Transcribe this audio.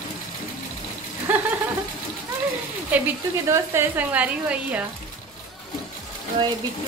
ये बिट्टू के दोस्त है संगवारी हो, यही है। तो ये बिट्टू।